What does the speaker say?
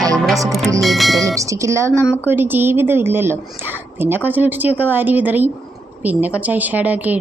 ഐബ്രോസൊക്കെ fill ചെയ്ത്. പിന്നെ lipstick ഇല്ലാതെ നമുക്കൊരു ജീവിതം ഇല്ലല്ലോ. പിന്നെ കുറച്ച് ലിപ്സ്റ്റിക്കൊക്കെ വാരി വിതറി, പിന്നെ കുറച്ച് I shadow ഒക്കെ.